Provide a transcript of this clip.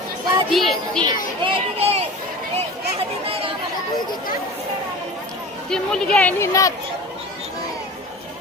ती ती ती मुलगी आहे आणि ही नात.